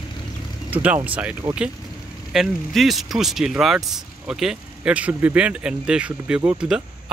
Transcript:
To downside, okay. And these two steel rods, okay, it should be bent and they should be go to the